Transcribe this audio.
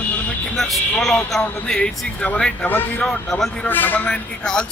కింద స్క్రోల్ అవుతా ఉంటుంది. 8688000099కి కాల్.